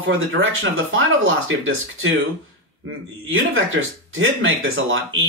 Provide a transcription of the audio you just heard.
For the direction of the final velocity of disk 2, unit vectors did make this a lot